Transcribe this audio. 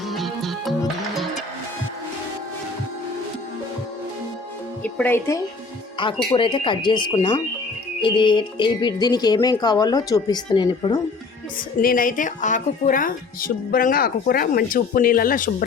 ఇప్పుడైతే ఆకుకూర అయితే కట్ చేసుకున్నా. ఇది దీనికి ఏమేం కావాలో చూపిస్తాను నేను ఇప్పుడు. నేనైతే ఆకుకూర శుభ్రంగా ఆకుకూర మంచి ఉప్పు నీళ్ళల్లో శుభ్రంగా.